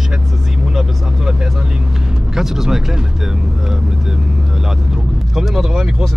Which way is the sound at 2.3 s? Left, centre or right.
Centre.